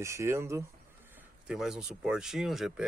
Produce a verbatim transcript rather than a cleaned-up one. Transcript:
Mexendo. Tem mais um suportinho, um G P